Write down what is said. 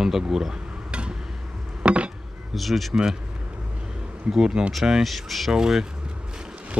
Wygląda góra. Zrzućmy górną część pszczoły.